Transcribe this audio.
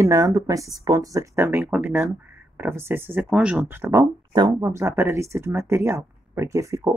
Combinando com esses pontos aqui também, combinando para vocês fazer conjunto, tá bom? Então, vamos lá para a lista de material, porque ficou